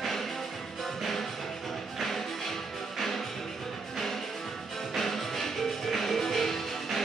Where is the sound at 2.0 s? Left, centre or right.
Centre.